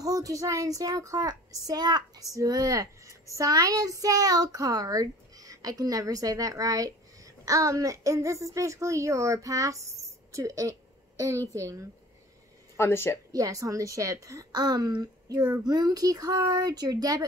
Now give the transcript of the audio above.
Hold your sign and sail card. Sign and sail card. I can never say that right. And this is basically your pass to anything. On the ship. Yes, on the ship. Your room key card, your debit